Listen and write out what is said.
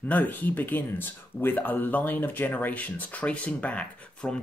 No, he begins with a line of generations tracing back from